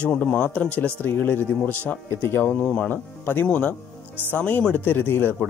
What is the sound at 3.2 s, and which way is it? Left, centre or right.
Speech, left.